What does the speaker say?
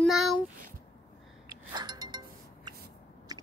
Não.